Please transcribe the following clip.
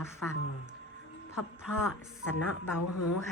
ฟังเพราะๆ เสนาะเบาหูค่ะ